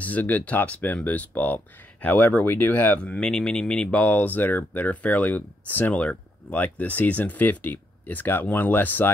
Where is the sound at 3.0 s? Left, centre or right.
Centre.